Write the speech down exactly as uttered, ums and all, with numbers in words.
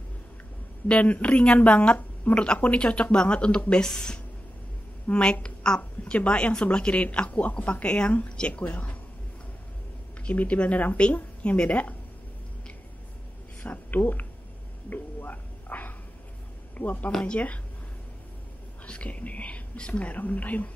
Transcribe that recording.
Dan ringan banget, menurut aku ini cocok banget untuk base make up. Coba yang sebelah kiri aku, aku pakai yang Jacquelle. Pakai beauty blender yang pink, yang beda. Satu, dua, dua pump aja. Terus kayak ini. Bismillahirrahmanirrahim.